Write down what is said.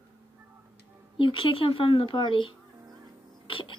You kick him from the party.